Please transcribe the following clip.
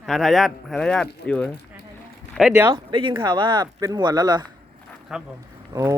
หาทายาทหาทายาทอยู่ เอ้ยเดี๋ยวได้ยินข่าวว่าเป็นหมวดแล้วเหรอ ครับผม โอ้